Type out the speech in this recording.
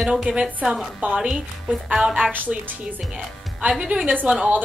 It'll give it some body without actually teasing it. I've been doing this one all the